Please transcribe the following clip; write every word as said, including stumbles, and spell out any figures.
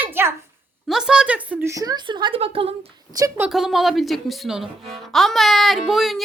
Alacağım. Nasıl alacaksın? Düşürürsün. Hadi bakalım. Çık bakalım, alabilecek misin onu? Ama eğer boyun